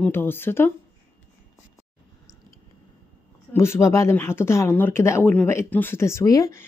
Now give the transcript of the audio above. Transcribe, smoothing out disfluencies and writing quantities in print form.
متوسطه. بصوا بقى بعد ما حطيتها على النار كده، أول ما بقت نص تسويه.